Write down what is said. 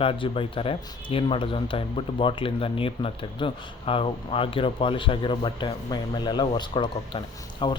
ಅಜ್ಜಿ ಬೈತಾರೆ. ಏನು ಮಾಡೋದು ಅಂತ ಅಂದ್ಬಿಟ್ಟು ಬಾಟ್ಲಿಂದ ನೀರನ್ನ ತೆಗೆದು ಆಗಿರೋ ಪಾಲಿಶ್ ಆಗಿರೋ ಬಟ್ಟೆ ಮೇಲೆಲ್ಲ ಒರ್ಸ್ಕೊಳಕ್ಕೆ ಹೋಗ್ತಾನೆ.